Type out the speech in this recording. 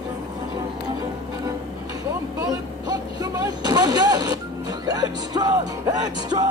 Somebody put to my spaghetti! Extra! Extra!